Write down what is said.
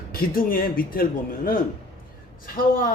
기둥의 밑에를 보면은 사화.